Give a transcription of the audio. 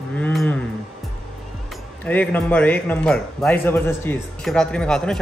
एक नंबर, एक नंबर भाई, ज़बरदस्त चीज़। शिवरात्रि में खाते हो ना।